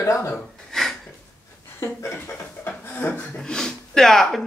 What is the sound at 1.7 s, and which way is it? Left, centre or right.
Speech, left.